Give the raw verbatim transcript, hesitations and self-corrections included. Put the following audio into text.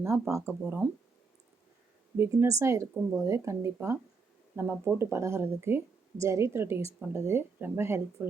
தான் பார்க்க போகிறோம். பிகினர்ஸாக இருக்கும்போது கண்டிப்பாக நம்ம போட்டு பழகிறதுக்கு ஜரி த்ரெட் யூஸ் பண்ணுறது ரொம்ப ஹெல்ப்ஃபுல்லாக.